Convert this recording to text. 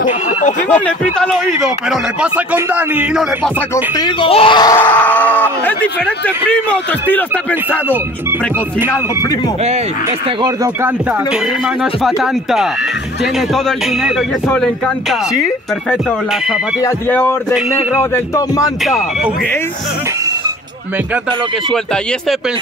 Encima le pita al oído, pero le pasa con Dani y no le pasa contigo. ¡Oh! Es diferente, primo. Tu estilo está pensado. Precocinado, primo. ¡Ey! Este gordo canta, tu rima no es pa' tanta. Tiene todo el dinero y eso le encanta. ¿Sí? Perfecto, las zapatillas Dior del negro del Top Manta. Ok. Me encanta lo que suelta. Y este